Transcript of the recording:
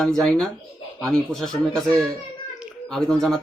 আমি জানি না। আমি প্রশাসনের কাছে আবেদন জানাচ্ছি।